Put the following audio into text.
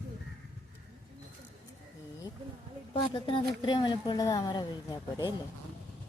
ഈ പാത്രത്തിനകത്ത് ഇത്രയും വലുപ്പമുള്ള താമര വിരിഞ്ഞാൽ പോരെ അല്ലേ?